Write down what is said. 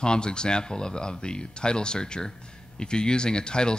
Tom's example of the title searcher. If you're using a title